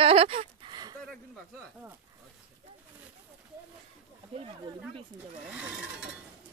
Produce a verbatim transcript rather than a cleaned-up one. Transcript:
फेरि भोलि पनि बिर्सिन्छ भरे नि त।